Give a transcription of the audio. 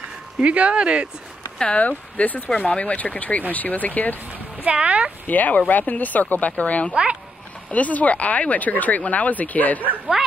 You got it. No, this is where Mommy went trick-or-treat when she was a kid. Yeah? Yeah, we're wrapping the circle back around. What? This is where I went trick-or-treat when I was a kid. What?